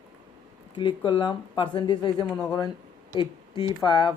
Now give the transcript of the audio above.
Click করলাম, percentage পাইছে মনে করেন 85।